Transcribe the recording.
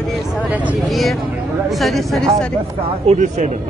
ثورة TV. Sorry sorry sorry.